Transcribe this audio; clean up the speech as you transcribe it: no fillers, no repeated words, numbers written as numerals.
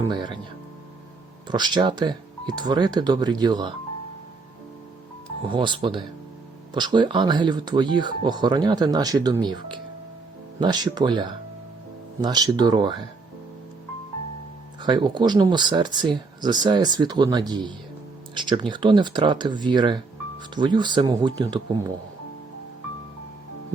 Примирення, прощати і творити добрі діла. Господи, пошли ангелів Твоїх охороняти наші домівки, наші поля, наші дороги. Хай у кожному серці засяє світло надії, щоб ніхто не втратив віри в Твою всемогутню допомогу.